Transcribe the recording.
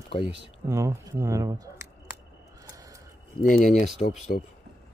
Есть. Ну, что не работает? Не-не-не, стоп, стоп.